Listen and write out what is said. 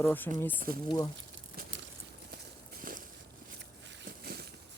Хороше місце було.